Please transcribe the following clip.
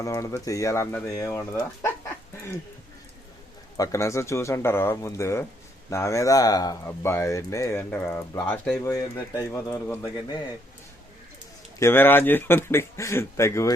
ఉండదు, చెయ్యాలన్నది ఏమి ఉండదు. పక్కన నిమిషం చూసి ఉంటారు ముందు నా మీద అబ్బా ఏంటి ఏంటారు బ్లాస్ట్ అయిపోయిందట్టు అయిపోతాం అనుకుందా, కానీ కెమెరా ఆన్ చేయమని తగ్గిపోయి.